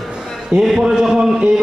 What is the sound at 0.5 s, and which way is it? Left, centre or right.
Speech, right.